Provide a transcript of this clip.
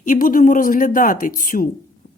І будемо розглядати цю